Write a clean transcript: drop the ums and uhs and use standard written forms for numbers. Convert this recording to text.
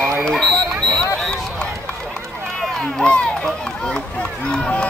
Wide open. He wants to cut and break and do.